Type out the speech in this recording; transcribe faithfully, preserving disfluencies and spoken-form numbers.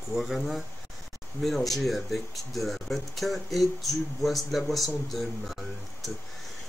guarana mélangé avec de la vodka et du bois, de la boisson de malt.